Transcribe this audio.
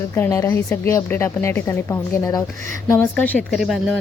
करणार आहे. सगळे अपडेट आपण या ठिकाणी पाहून घेणार आहोत. नमस्कार शेतकरी बांधवांनो.